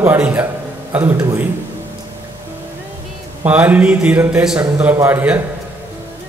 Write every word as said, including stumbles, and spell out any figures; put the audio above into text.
പാടിയില്ല, അത് വിട്ടുപോയി. മാലിനി തീരത്തെ ശകുന്തള പാടിയ.